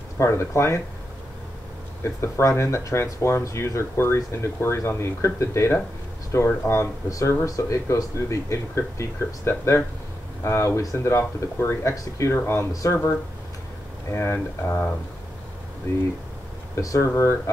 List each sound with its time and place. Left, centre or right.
0.2 s speech: left
2.2 s speech: left
11.9 s speech: left
12.3 s speech: left
14.1 s speech: left
16.7 s speech: left